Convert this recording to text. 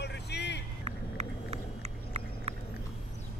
Rishi.